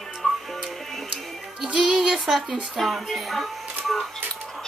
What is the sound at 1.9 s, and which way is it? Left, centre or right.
Speech, centre.